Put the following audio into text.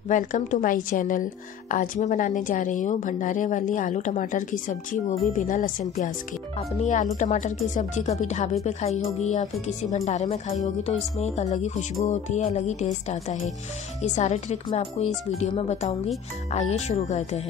Welcome to my channel. आज मैं बनाने जा रही हूँ भंडारे वाली आलू टमाटर की सब्जी, वो भी बिना लहसुन प्याज के। आपने ये आलू टमाटर की सब्जी कभी ढाबे पे खाई होगी या फिर किसी भंडारे में खाई होगी तो इसमें एक अलग ही खुशबू होती है, अलग ही टेस्ट आता है। ये सारे ट्रिक मैं आपको इस वीडियो में बताऊंगी। आइए शुरू करते हैं।